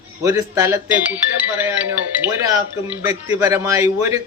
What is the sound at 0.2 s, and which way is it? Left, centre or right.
Speech, centre.